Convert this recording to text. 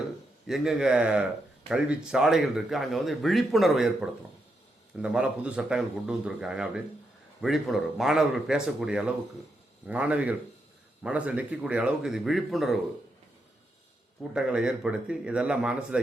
எங்கெங்கே கல்வி சாலைகள் இருக்குது அங்கே வந்து விழிப்புணர்வை ஏற்படுத்தணும். இந்த மாதிரி புது சட்டங்கள் கொண்டு வந்திருக்காங்க அப்படின்னு விழிப்புணர்வு, மாணவர்கள் பேசக்கூடிய அளவுக்கு, மாணவிகள் மனசில் நிற்கக்கூடிய அளவுக்கு இது விழிப்புணர்வு கூட்டங்களை ஏற்படுத்தி இதெல்லாம் மனசில்.